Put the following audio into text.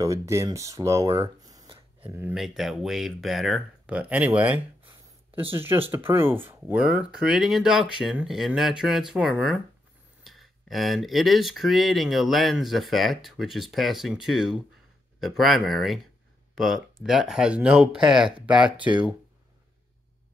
So it dims slower and make that wave better. But anyway, this is just to prove we're creating induction in that transformer, and it is creating a Lenz effect, which is passing to the primary, but that has no path back to